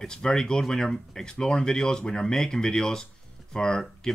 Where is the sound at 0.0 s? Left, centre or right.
Centre.